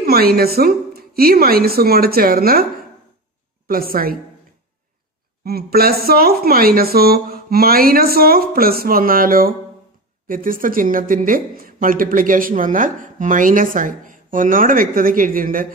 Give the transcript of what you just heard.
മൈനസും ഈ മൈനസും കൂടെ ചേർന്ന് പ്ലസ് ആയി. Plus of മൈനസോ minus of plus വന്നാലോ, വ്യത്യസ്ത ചിഹ്നത്തിന്റെ മൾട്ടിപ്ലിക്കേഷൻ വന്നാൽ മൈനസ് ആയി. ഒന്നോടെ വ്യക്തതയ്ക്ക് എഴുതിയിട്ടുണ്ട്.